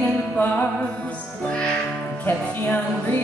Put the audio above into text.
In the bars, kept young.